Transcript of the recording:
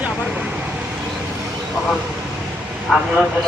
তখন আপনারা।